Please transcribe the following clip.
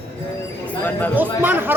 Osman.